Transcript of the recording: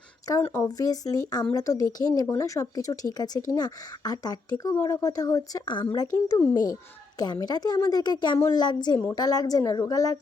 কারণ অবভিয়াসলি আমরা তো দেখেই নেব না সব কিছু ঠিক আছে কি না। আর তার থেকেও বড় কথা হচ্ছে আমরা কিন্তু মেয়ে, ক্যামেরাতে আমাদেরকে কেমন লাগছে, মোটা লাগছে না রোগা লাগছে।